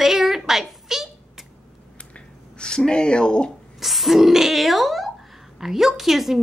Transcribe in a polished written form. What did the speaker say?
They hurt my feet. Snail. Snail? Are you accusing